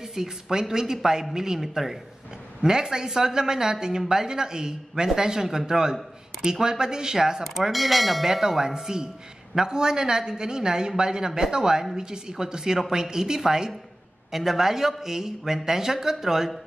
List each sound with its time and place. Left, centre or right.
0.0 s speech: centre
7.7 s speech: centre